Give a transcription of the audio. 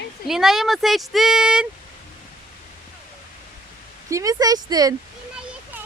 Lina'yı mı seçtin? Kimi seçtin?